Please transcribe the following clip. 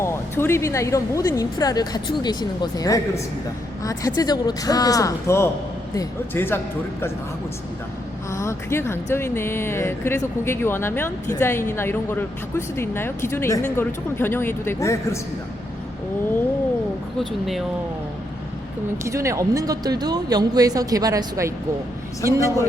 조립이나 이런 모든 인프라를 갖추고 계시는 거세요? 네, 그렇습니다. 아, 자체적으로 다. 설계서부터 네. 제작, 조립까지 다 하고 있습니다. 아, 그게 강점이네. 네. 그래서 고객이 원하면 디자인이나 이런 거를 바꿀 수도 있나요? 기존에 있는 거를 조금 변형해도 되고? 네, 그렇습니다. 오, 그거 좋네요. 그러면 기존에 없는 것들도 연구해서 개발할 수가 있고, 있는 걸.